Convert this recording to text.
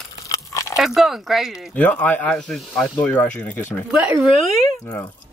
It's going crazy. You know, I thought you were actually going to kiss me. What, really? No.